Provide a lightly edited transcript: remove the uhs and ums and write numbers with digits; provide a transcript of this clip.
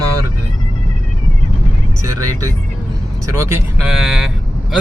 இருக்குது. சரி ரைட்டு, சரி ஓகே.